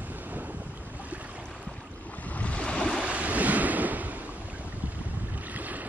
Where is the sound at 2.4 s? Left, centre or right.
Left.